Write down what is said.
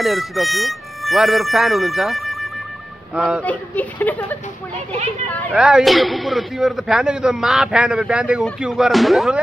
फ्यानहरूसित छु, उहाँहरू मेरो फ्यान हुनुहुन्छ। ए यो कुकुर तिमीहरू त फ्यान हो कि त मा फ्यान हो, बिहानदेखि हुक्की गरेर छोड्दै।